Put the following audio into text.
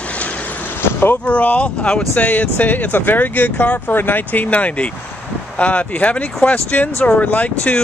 Overall, I would say it's a very good car for a 1990. If you have any questions or would like to